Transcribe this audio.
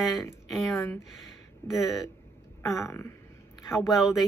And the how well they